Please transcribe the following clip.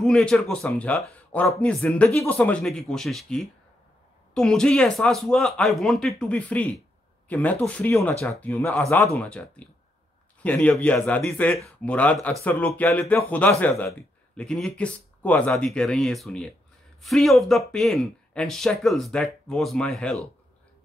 Nature को समझा और अपनी जिंदगी को समझने की कोशिश की, तो मुझे यह एहसास हुआ, I wanted to be free, कि मैं तो फ्री होना चाहती हूं, मैं आजाद होना चाहती हूं। यानी अब ये आजादी से मुराद अक्सर लोग क्या लेते हैं, खुदा से आजादी, लेकिन ये किसको आजादी कह रही हैं ये सुनिए। Free of the pain and shackles that was my hell.